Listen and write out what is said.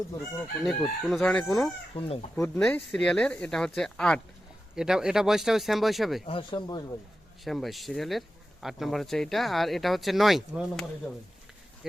নিখুঁত, কোনো ধরনের কোনো খুন নেই। খুদ নেই। সিরিয়ালের এটা হচ্ছে 8। এটা বয়সটা শ্যাম বয়স হবে? হ্যাঁ, সেম বয়স ভাই। শ্যাম বয়স। সিরিয়ালের 8 নম্বর হচ্ছে এটা। আর এটা হচ্ছে 9। 9 নম্বর এটা ভাই।